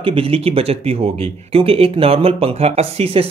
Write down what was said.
आपकी बिजली की बचत भी होगी, क्योंकि एक नॉर्मल पंखा 80 से